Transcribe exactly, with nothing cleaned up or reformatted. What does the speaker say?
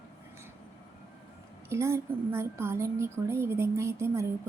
ఇలా మరి పాలన్నీ కూడా ఈ విధంగా అయితే మరిగిపో.